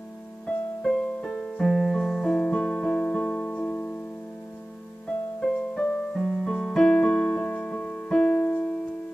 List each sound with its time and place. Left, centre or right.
0.8 s piano: centre
5.4 s music: centre
6.2 s piano: centre; by 8.7 s left